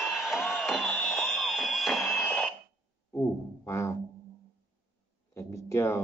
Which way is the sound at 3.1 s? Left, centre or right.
Left.